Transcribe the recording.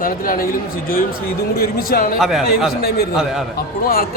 സ്ഥാനത്തിലാണെങ്കിലും സിജോയും ശ്രീതും കൂടി ഒരുമിച്ചാണ് eviction time വരുന്നത്. അപ്പോഴും.